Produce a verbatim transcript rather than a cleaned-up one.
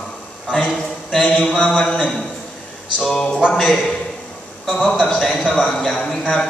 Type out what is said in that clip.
แต่แต่อยู่มาวันหนึ่ง So one day, ก็พบกับแสงสว่างอย่างไม่คาด